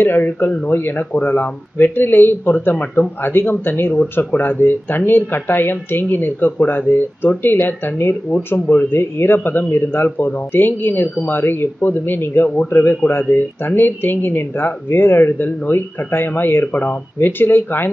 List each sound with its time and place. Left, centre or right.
0.0 s speech: left